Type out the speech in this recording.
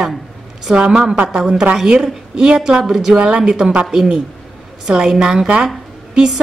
Selama 4 tahun terakhir, ia telah berjualan di tempat ini. Selain nangka, pisang.